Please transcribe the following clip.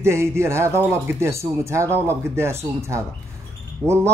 يدير هذا ولا بقداه سومة هذا ولا بقداه سومة هذا. والله.